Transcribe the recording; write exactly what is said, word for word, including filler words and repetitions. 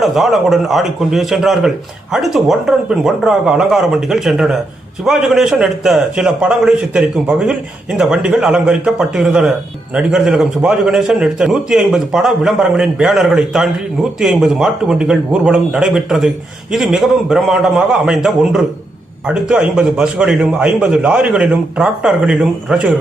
தாளங்களுடன் ஆடிக்கொண்டே சென்றார்கள். அடுத்து ஒன்றன் பின் ஒன்றாக அலங்கார வண்டிகள் சென்றன. சிவாஜி கணேசன் நடித்த சில படங்களை சித்தரிக்கும் வகையில் இந்த வண்டிகள் அலங்கரிக்கப்பட்டிருந்தன. நடிகர் திலகம் சிவாஜி கணேசன் நடித்த நூத்தி ஐம்பது பட விளம்பரங்களின் பேனர்களை தாண்டி நூத்தி ஐம்பது மாட்டு வண்டிகள் ஊர்வலம் நடைபெற்றது. இது மிகவும் பிரம்மாண்டமாக அமைந்த ஒன்று. அடுத்து ஐம்பது பஸ்களிலும் ஐம்பது லாரிகளிலும் டிராக்டர்களிலும் ரசிகர்கள்.